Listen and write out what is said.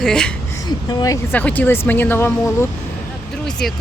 Ой, захотілося мені новомолу. Так, друзі,